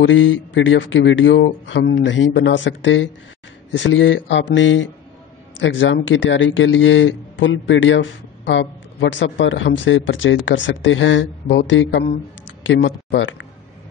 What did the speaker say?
पूरी पीडीएफ की वीडियो हम नहीं बना सकते, इसलिए आपने एग्ज़ाम की तैयारी के लिए फुल पीडीएफ आप व्हाट्सएप पर हमसे परचेज कर सकते हैं बहुत ही कम कीमत पर।